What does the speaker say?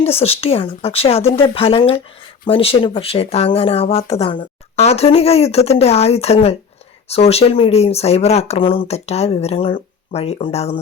സൃഷ്ടിയാണ്. പക്ഷെ അതിന്റെ ഫലങ്ങൾ മനുഷ്യന് പക്ഷേ താങ്ങാനാവാത്തതാണ്. ആധുനിക യുദ്ധത്തിന്റെ ആയുധങ്ങൾ സോഷ്യൽ മീഡിയയും സൈബർ ആക്രമണവും തെറ്റായ വിവരങ്ങൾ വഴി ഉണ്ടാകുന്നത്.